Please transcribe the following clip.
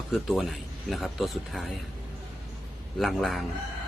คือตัวไหนนะครับ ตัวสุดท้าย ลางๆ